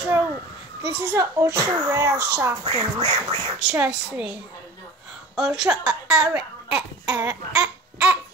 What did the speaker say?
This is an ultra rare Shopkins. Trust me. Ultra.